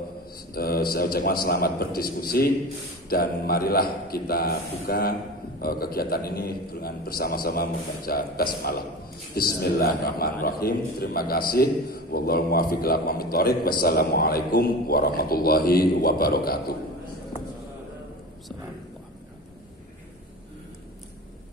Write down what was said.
Saya ucapkan selamat berdiskusi dan marilah kita buka kegiatan ini dengan bersama-sama membaca basmalah. Bismillahirrahmanirrahim. Terima kasih. Wallahul muwaffiq ila aqwamit thoriq. Wassalamualaikum warahmatullahi wabarakatuh.